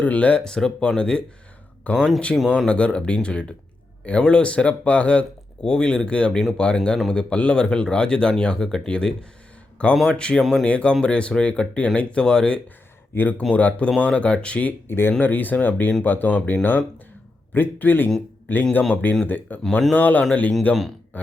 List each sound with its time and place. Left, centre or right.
0.0 s speech: left; by 2.5 s centre
2.6 s speech: centre
13.1 s speech: left
14.8 s speech: left